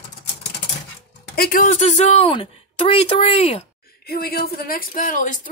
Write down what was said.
It goes to zone! 3-3! Here we go for the next battle. Is